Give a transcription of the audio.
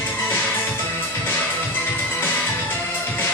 (no speech)